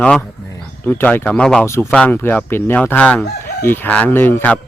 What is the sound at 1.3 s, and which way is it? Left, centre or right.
Speech, centre.